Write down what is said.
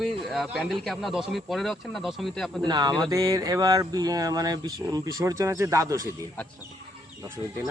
প্যান্ডেল কি আপনার দশমীর পরে রাখছেন না দশমীতে আপনাদের? না, আমাদের এবার মানে বিসর্জন আছে দ্বাদশী দিন। আচ্ছা। দশমীর দিন।